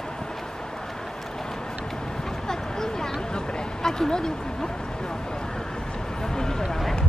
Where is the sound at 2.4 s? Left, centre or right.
Centre.